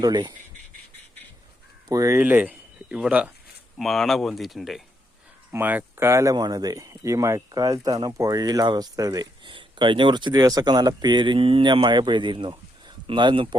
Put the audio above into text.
കണ്ടോളി, പുഴയിലെ ഇവിടെ മാണ പൊന്തിയിട്ടുണ്ട്. മഴക്കാലമാണിത്. ഈ മഴക്കാലത്താണ് പുഴയിലെ അവസ്ഥ ഇത്. കഴിഞ്ഞ കുറച്ച് ദിവസമൊക്കെ നല്ല പെരിഞ്ഞ മഴ പെയ്തിരുന്നു. എന്നാലും.